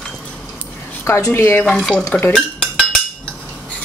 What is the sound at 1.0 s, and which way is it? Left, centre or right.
Speech, left.